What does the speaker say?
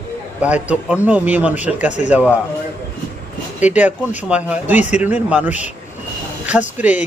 বা হয়তো অন্য মেয়ে মানুষের কাছে যাওয়া, এটা কোন সময় হয়? দুই শ্রেণীর মানুষ খাস করে।